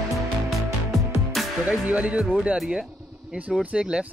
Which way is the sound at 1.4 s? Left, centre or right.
Centre.